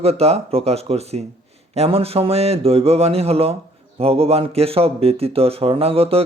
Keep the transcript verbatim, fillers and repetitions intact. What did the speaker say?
প্রকাশ করছি। এমন সময়ে দৈববাণী হল, ভগবান কেশব ব্যতীত শরণাগত।